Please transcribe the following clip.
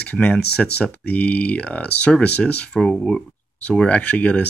Command sets up the services for, so we're actually going to